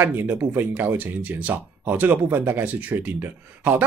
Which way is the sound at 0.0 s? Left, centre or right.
Right.